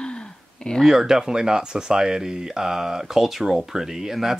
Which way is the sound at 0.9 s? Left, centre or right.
Centre.